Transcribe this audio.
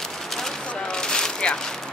So yeah.